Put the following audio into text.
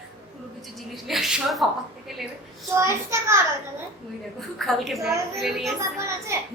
কোনো কিছু জিনিস নেওয়ার সময় বাবার থেকে নেবে। চয়েসটা কার হয় তাহলে? ওই দেখো, কালকে ব্যাগ কিনে নিয়ে এসেছে। ব্যাপার আছে।